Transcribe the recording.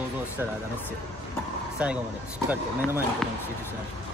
像したらダメっすよ。最後までしっかりと目の前のことに集中しないと。